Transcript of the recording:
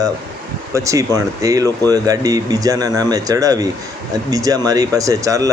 પછી પણ તે લોકોએ ગાડી બીજાના નામે ચડાવી, બીજા મારી પાસે 4 લાખ.